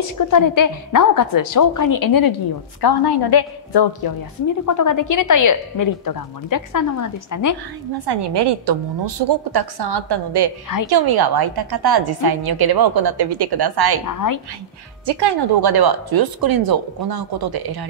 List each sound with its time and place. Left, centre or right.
0.2 s a woman's voice: left
8.0 s a woman's voice: right
15.0 s a woman's voice: right